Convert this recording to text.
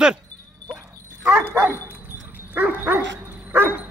Dur.